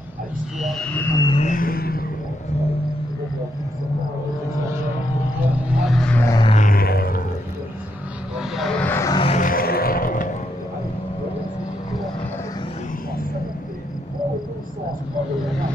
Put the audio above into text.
À l'histoire.